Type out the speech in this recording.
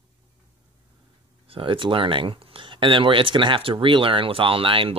So it's learning. And then it's going to have to relearn with all 9